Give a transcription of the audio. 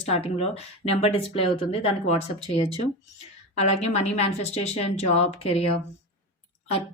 స్టార్టింగ్లో number display అవుతుంది, దానికి వాట్సాప్ చేయొచ్చు. అలాగే money manifestation, job, career.